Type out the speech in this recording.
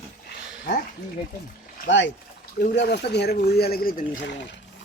হ্যাঁ ভাই, এউরা বস্তা দিয়ে বই লাগলে তো নিশা।